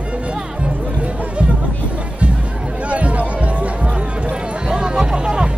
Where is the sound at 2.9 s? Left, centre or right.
Right.